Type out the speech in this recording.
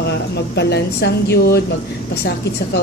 Magpalansang gyud, magpasakit sa.